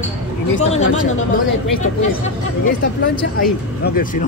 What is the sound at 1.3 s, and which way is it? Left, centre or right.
Speech, left.